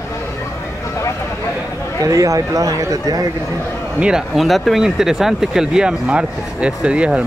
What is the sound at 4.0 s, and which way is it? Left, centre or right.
Speech, centre.